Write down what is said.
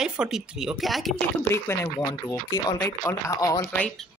5:43. Okay, I can take a break when I want to. Okay, all right, all right.